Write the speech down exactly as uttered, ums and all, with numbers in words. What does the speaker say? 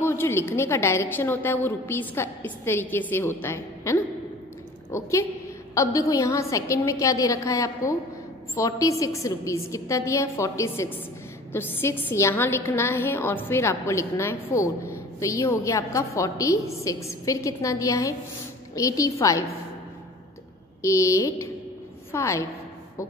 जो लिखने का डायरेक्शन होता है वो रुपीस का इस तरीके से होता है, है ना। ओके, अब देखो यहाँ सेकंड में क्या दे रखा है आपको, forty six rupees. कितना दिया है, फोर्टी सिक्स। तो सिक्स यहाँ लिखना है और फिर आपको लिखना है फोर, तो ये हो गया आपका फोर्टी सिक्स। फिर कितना दिया है, eighty five, eight five.